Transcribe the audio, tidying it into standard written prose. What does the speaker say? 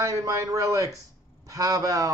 Diamond Mine Relics, Pavel.